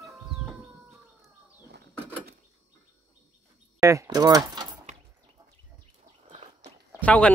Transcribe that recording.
Ok, được rồi. Sau gần.